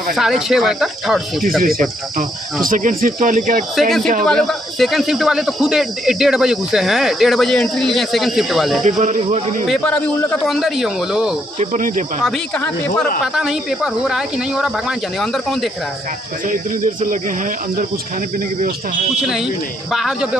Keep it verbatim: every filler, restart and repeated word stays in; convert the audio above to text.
साढ़े छः बजे तक थर्ड शिफ्ट का पेपर था। हाँ, तो सेकंड शिफ्ट वाले क्या? सेकंड शिफ्ट वालों का सेकंड शिफ्ट वाले तो खुद डेढ़ बजे घुसे हैं, डेढ़ बजे एंट्री लिए हैं सेकंड शिफ्ट वाले। पेपर हुआ कि नहीं? पेपर अभी उन लोग का तो अंदर ही है वो लोग, पेपर नहीं दे पाए अभी। कहाँ पेपर, पता नहीं पेपर हो रहा है कि नहीं हो रहा, भगवान जाने। अंदर कौन देख रहा है? अच्छा, इतनी देर से लगे हैं अंदर, कुछ खाने पीने की व्यवस्था है? कुछ नहीं, बाहर जब।